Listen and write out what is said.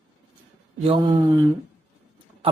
Yung